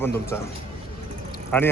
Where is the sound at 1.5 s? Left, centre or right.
Centre.